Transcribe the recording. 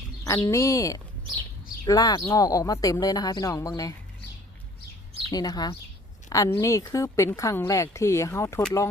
อันนี้ รากงอกออกมาเต็มเลยนะคะ พี่น้องเบิ่งแน่ นี่นะคะ อันนี้คือเป็นครั้งแรกที่เฮาทดลอง